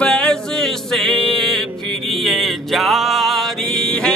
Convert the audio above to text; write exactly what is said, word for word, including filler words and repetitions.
फैज़ से फिर ये जारी है।